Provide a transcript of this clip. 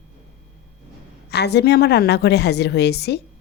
আজ আমি আমার রান্নাঘরে হাজির হয়েছি।